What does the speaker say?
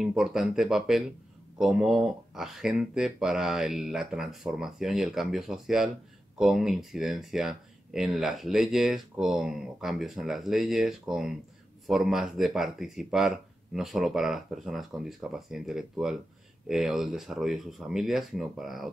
Importante papel como agente para la transformación y el cambio social, con incidencia en las leyes, con cambios en las leyes, con formas de participar no solo para las personas con discapacidad intelectual o del desarrollo de sus familias, sino para